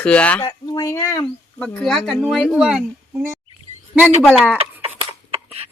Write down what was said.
เขือ กะหน่วยงาม บักเขือกะหน่วยอ้วน แม่นอยู่บ่ล่ะ?